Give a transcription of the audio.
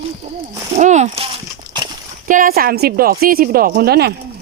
เออเท่าละ30 ดอก40 ดอกคุณตัวน่ะ